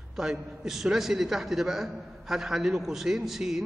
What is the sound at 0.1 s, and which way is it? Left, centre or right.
A man's voice, centre.